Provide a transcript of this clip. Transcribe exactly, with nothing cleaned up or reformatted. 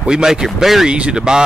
We make it very easy to buy.